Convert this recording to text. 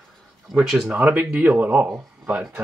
which is not a big deal at all. But